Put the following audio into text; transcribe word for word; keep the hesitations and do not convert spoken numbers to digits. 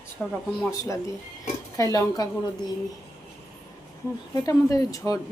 সব রকম মশলা দিয়ে, খাই লঙ্কা গুঁড়ো দিইনি। হুম, এটা আমাদের ঝোল।